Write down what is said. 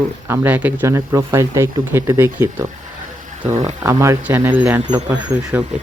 আমরা এক একজনের প্রোফাইলটা একটু ঘেঁটে দেখি। তো আমার চ্যানেল ল্যান্ডলোপার শৈশব।